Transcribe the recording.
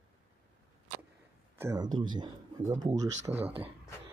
Так, друзі, забув вже ж сказати.